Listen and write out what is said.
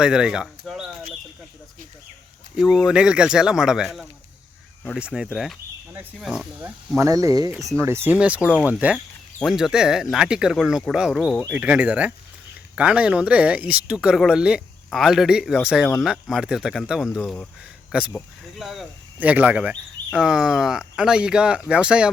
ಇದ್ದೀರಾ ಈಗ? ಜೋಳ ಎಲ್ಲ ಚೆಲ್ಕೊಂತೀರ, ಸ್ಕೂಲ್ ಕೆಲಸ. ಇವು ನೇಗಿಲ ಕೆಲಸ ಎಲ್ಲ ಮಾಡವೆ. ಎಲ್ಲ ಮಾಡ್ತೀವಿ. ನೋಡಿ ಸ್ನೇಹಿತರೆ, ಮನೆಗೆ ಸೀಮೆ ಹಸುಗಳಿವೆ. ಮನೆಯಲ್ಲಿ ನೋಡಿ ಸೀಮೆಸ್ಗಳು ಅಂತೆ ಒಂದು ಜೊತೆ ನಾಟಿ ಕರುಗಳ್ನು ಕೂಡ ಅವರು ಇಟ್ಕೊಂಡಿದ್ದಾರೆ. ಕಾರಣ ಏನು ಅಂದರೆ, ಇಷ್ಟು ಕರುಗಳಲ್ಲಿ ಆಲ್ರೆಡಿ ವ್ಯವಸಾಯವನ್ನು ಮಾಡ್ತಿರ್ತಕ್ಕಂಥ ಒಂದು ಕಸಬು. ಈಗಲೂ ಆಗವೆ. ಹೆಗ್ಲಾಗವೆ. ಅಣ್ಣ, ಈಗ ವ್ಯವಸಾಯ.